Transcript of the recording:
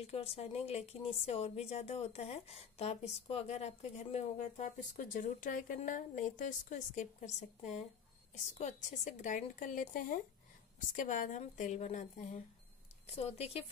और शाइनिंग, लेकिन इससे और भी ज़्यादा होता है। तो आप इसको अगर आपके घर में होगा तो आप इसको ज़रूर ट्राई करना, नहीं तो इसको स्किप कर सकते हैं। इसको अच्छे से ग्राइंड कर लेते हैं, उसके बाद हम तेल बनाते हैं। तो देखिए।